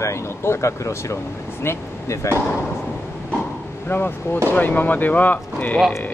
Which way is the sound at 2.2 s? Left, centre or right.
Left.